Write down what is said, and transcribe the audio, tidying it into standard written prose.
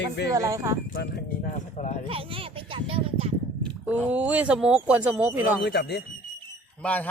มันคืออะไรคะ บ้านทางนี้หน้าพัทราดิ แข่งให้ไปจับเด้อมันกัด อุ้ยสโมกกวนสโมกพี่น้อง มือจับดิ บ้าน